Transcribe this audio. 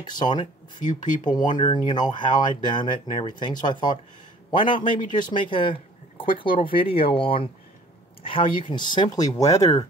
On it. A few people wondering, you know, how I done it and everything. So I thought, why not maybe just make a quick little video on how you can simply weather.